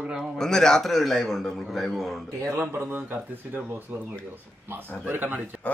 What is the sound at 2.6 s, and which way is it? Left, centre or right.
Speech, right.